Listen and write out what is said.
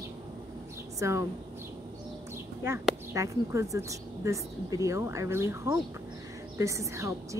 So yeah, that concludes this video. I really hope this has helped you.